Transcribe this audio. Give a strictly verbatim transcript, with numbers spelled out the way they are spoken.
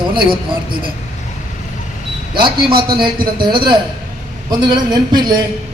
ಇವತ್ತು ಮಾಡ್ತಿದೆ. ಯಾಕೆ ಈ ಮಾತನ್ನು ಹೇಳ್ತೀನಿ ಅಂತ ಹೇಳಿದ್ರೆ, ಬಂಧುಗಳೇ, ನೆನಪಿರ್ಲಿ.